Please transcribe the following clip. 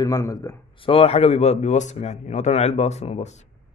الملمس ده، بس هو حاجة بيبصم يعني هو طبعا العلبة أصلا مبصم.